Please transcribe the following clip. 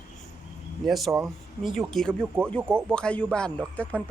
เหนือสองมียูกิกับยูโกะยูโกะบ่ใครอยู่บ้านดอกจักเพิ่น